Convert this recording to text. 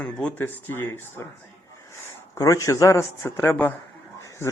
Бути з тієї сторони. Коротше, зараз це треба.